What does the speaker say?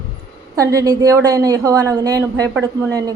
తండ్రి, నీ దేవుడైన యెహోవానగు నేను, భయపడకుము, నేను.